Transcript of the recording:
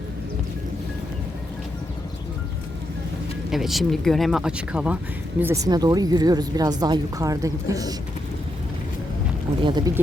Evet, şimdi Göreme Açık Hava Müzesi'ne doğru yürüyoruz. Biraz daha yukarıdaymış. Oraya da bir